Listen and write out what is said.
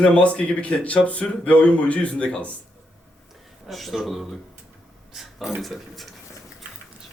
Maske gibi ketçap sür ve oyun boyunca yüzünde kalsın. Şu tarafa doğru. Tamam, yeter yeter.